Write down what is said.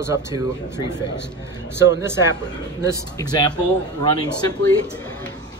Up to three-phase. So in this example, running simply